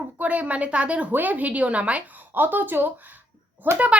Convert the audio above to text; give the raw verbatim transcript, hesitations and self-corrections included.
করে মানে তাদের হয়ে ভিডিও নামায়, অথচ হতে পারে।